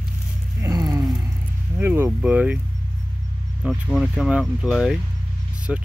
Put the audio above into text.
Hey, little buddy. Don't you want to come out and play? Such